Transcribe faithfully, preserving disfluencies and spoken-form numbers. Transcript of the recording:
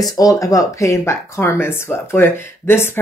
It's all about paying back karmas for, for this.